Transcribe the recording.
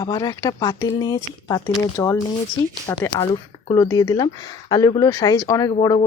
আবার একটা পাতিল নিয়েছি, পাতিলে জল নিয়েছি, তাতে আলুগুলো দিয়ে দিলাম। আলুগুলোর সাইজ অনেক বড়।